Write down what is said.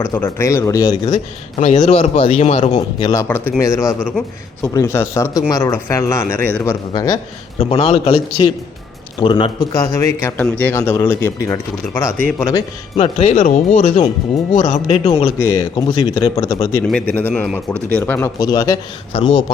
படத்தோட ட்ரெய்லர் வடிவாக இருக்கிறது. ஆனால் எதிர்பார்ப்பு அதிகமாக இருக்கும், எல்லா படத்துக்குமே எதிர்பார்ப்பு இருக்கும். சுப்ரீம் சார் சரத்குமாரோட ஃபேன்லாம் நிறைய எதிர்பார்ப்பு இருப்பாங்க. ரொம்ப நாள் கழித்து ஒரு நட்புக்காகவே கேப்டன் விஜயகாந்த் அவர்களுக்கு எப்படி நடித்து கொடுத்துருப்பாரோ அதே போலவே நான் ட்ரெய்லர் ஒவ்வொரு இதுவும் ஒவ்வொரு அப்டேட்டும் உங்களுக்கு கொம்பு சீவி திரைப்படத்தை பற்றி இனிமேல் தினம் தினம் நம்ம கொடுத்துட்டே இருப்பேன். ஆனால் பொதுவாக சண்முக.